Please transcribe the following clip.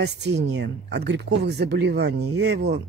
Растения от грибковых заболеваний. Я его